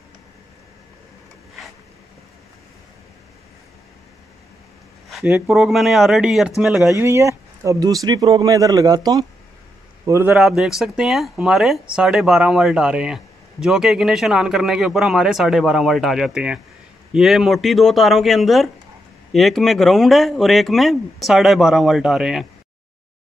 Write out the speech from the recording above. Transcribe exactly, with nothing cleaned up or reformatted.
एक प्रोग मैंने ऑलरेडी अर्थ में लगाई हुई है, अब दूसरी प्रोग मैं इधर लगाता हूँ और इधर आप देख सकते हैं हमारे साढ़े बारह वोल्ट आ रहे हैं, जो कि इग्निशन ऑन करने के ऊपर हमारे साढ़े बारह वोल्ट आ जाते हैं। ये मोटी दो तारों के अंदर एक में ग्राउंड है और एक में साढ़े बारह वोल्ट आ रहे हैं।